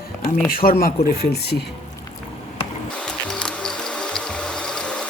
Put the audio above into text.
আমি শর্মা করে ফেলছি।